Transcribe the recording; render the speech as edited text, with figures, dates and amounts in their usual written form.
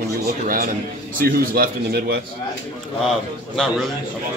When you look around and see who's left in the Midwest? Not really. I feel